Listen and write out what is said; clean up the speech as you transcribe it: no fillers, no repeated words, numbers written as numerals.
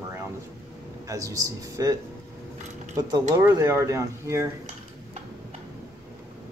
Around as you see fit. But the lower they are down here,